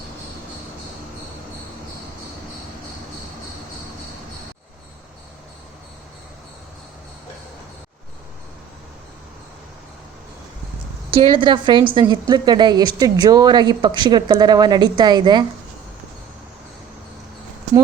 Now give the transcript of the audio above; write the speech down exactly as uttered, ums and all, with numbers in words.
ಕೇಳಿದ್ರ ಫ್ರೆಂಡ್ಸ್, ನನ್ನ ಹಿತ್ತಲ ಕಡೆ ಎಷ್ಟು ಜೋರಾಗಿ ಪಕ್ಷಿಗಳ ಕಲರವ ನಡೀತಾ ಇದೆ.